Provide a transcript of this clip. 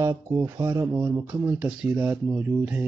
आपको फार्म और मुकम्मल तफसीलात मौजूद हैं।